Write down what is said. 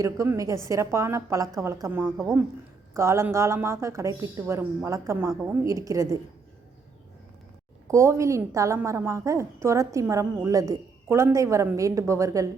இருக்கும் மிக சிறப்பான பழக்க வழக்கமாகவும் காலங்காலமாக கடைபிடித்து வரும் வழக்கமாகவும் இருக்கிறது. கோவிலின் தலமரமாக துரத்தி மரம் உள்ளது. குழந்தை வரம் வேண்டுபவர்கள்.